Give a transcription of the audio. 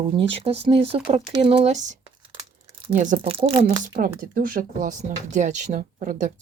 Брунічка знизу прокинулась. Ні, запаковано справді дуже класно, вдячна продавцю.